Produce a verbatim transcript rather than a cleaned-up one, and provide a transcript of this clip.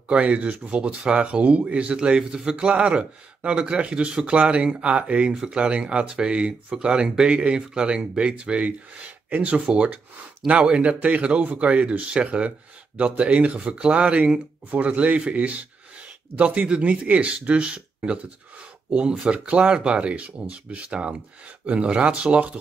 Kan je dus bijvoorbeeld vragen, hoe is het leven te verklaren? Nou, dan krijg je dus verklaring A één, verklaring A twee, verklaring B één, verklaring B twee enzovoort. Nou, en daartegenover kan je dus zeggen dat de enige verklaring voor het leven is dat die er niet is. Dus dat het onverklaarbaar is, ons bestaan. Een raadselachtig